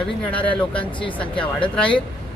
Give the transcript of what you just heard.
नवीन येणाऱ्या लोकांची संख्या वाढत राहील.